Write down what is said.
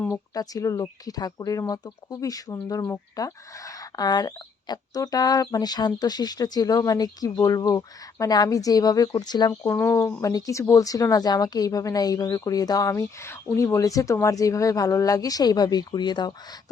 মুখটা ছিল লক্ষ্মী ঠাকুরের মতো, খুবই সুন্দর মুখটা। আর এতটা মানে শান্তশিষ্ট ছিল, মানে কি বলবো, মানে আমি যেভাবে করছিলাম কোনো মানে কিছু বলছিল না যে আমাকে এইভাবে না এইভাবে করিয়ে দাও। উনি বলেছে তোমার যেইভাবে ভালো লাগে সেইভাবেই করিয়ে দাও।